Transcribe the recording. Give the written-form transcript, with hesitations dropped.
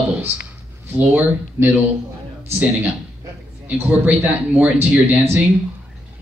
Levels. Floor, middle, standing up. Incorporate that more into your dancing.